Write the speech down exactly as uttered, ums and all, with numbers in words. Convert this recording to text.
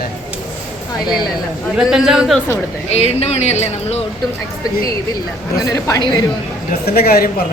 ആ, ഇല്ല ഇല്ല ഇല്ല. ഇരുപത്തഞ്ചാമത്തെ ദിവസം ഇവിടുത്തെ. ഏഴിന്റെ മണിയല്ലേ, നമ്മൾ ഒട്ടും എക്സ്പെക്ട് ചെയ്തില്ല അങ്ങനെ ഒരു പണി വരുമെന്ന്. ഡ്രസ്സിന്റെ കാര്യം പറഞ്ഞു.